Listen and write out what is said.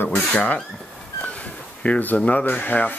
That we've got. Here's another half